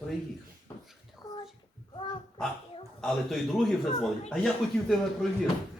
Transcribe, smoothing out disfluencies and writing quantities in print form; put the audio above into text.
Приїхав. Але той другий вже дзвонить: "А я хотів тебе провірити.